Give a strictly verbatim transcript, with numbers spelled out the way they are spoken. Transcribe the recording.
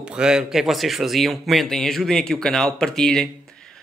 Porreiro, o que é que vocês faziam? Comentem, ajudem aqui o canal, partilhem.